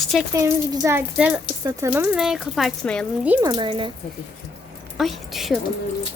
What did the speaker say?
Çiçeklerimizi güzel güzel ıslatalım ve kopartmayalım, değil mi anneanne? Tabii ki. Ay, düşüyordum.